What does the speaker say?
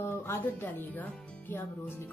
आदत डालिएगा कि आप रोज़।